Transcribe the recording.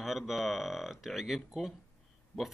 النهاردة تعجبكم.